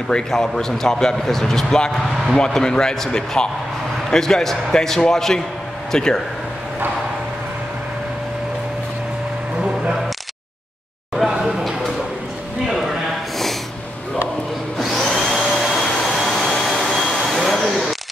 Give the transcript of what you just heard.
The brake calipers on top of that because they're just black. We want them in red so they pop. Anyways, guys, thanks for watching. Take care.